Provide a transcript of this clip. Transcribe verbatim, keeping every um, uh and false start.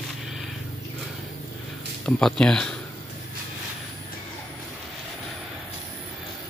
Tempatnya.